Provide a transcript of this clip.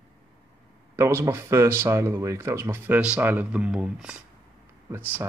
That was my first sale of the week. That was my first sale of the month, let's say.